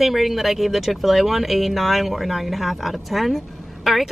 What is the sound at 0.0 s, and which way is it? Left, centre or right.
Speech, centre.